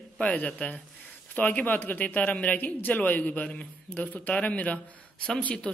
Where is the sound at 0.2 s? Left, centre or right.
Left.